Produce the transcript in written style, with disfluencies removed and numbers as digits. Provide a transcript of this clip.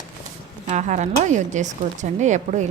ఆహారంలో యూజ్ చేసుకోవచ్చండి. ఎప్పుడు.